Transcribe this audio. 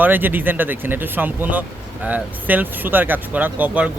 আর এই যে ডিজাইনটা দেখছেন, এটা সম্পূর্ণ সেলফ সুতার কাজ করা, কপার।